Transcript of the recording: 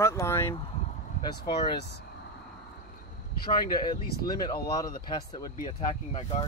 Front line as far as trying to at least limit a lot of the pests that would be attacking my garden.